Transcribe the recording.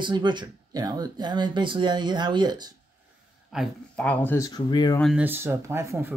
Richard. You know, I mean, basically how he is. I followed his career on this platform for